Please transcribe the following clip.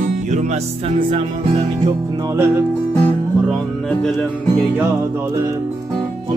Yurmasdan zamondan ko'p nolib, Qur'onni dilimga yod olib.